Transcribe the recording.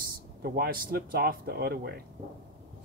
The wire slips off the other way.